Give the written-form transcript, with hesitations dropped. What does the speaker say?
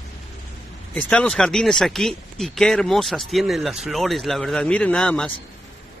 Están los jardines aquí y qué hermosas tienen las flores, la verdad. Miren nada más.